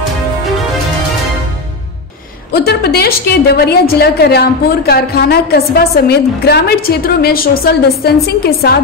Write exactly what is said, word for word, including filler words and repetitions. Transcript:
उत्तर प्रदेश के देवरिया जिला का रामपुर कारखाना कस्बा समेत ग्रामीण क्षेत्रों में सोशल डिस्टेंसिंग के साथ।